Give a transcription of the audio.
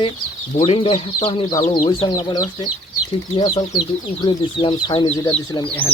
বোর্ডিংটা এতখানি ভালো হয়েছিল না বলে বাসতে ঠিকই আছে, কিন্তু উপরে দিছিলাম ছাইনি যেটা দিছিলাম এখানে।